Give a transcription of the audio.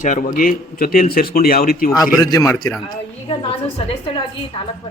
ವಿಚಾರವಾಗಿ ಜೊತೆಯಲ್ಲಿ ಸೇರಿಸ್ಕೊಂಡು ಯಾವ ರೀತಿ ಹೋಗ್ತೀರಿ? ಅಭಿವೃದ್ಧಿ ಮಾಡ್ತೀರಾ ಅಂತ. ಈಗ ನಾನು ಸದಸ್ಯಳಾಗಿ 4.